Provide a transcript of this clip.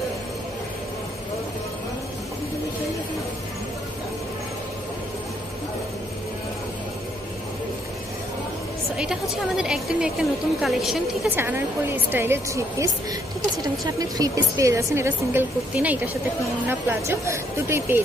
So এটা হচ্ছে আমাদের একদমই একটা নতুন কালেকশন, ঠিক আছে, আনারকলি স্টাইলের থ্রি পিস, ঠিক আছে। এটা হচ্ছে আপনি থ্রি পিস পেয়ে যাচ্ছেন, এটা সিঙ্গেল কুর্তি না, এটার সাথে আপনি ওড়না প্লাজো দুটোই পেয়ে।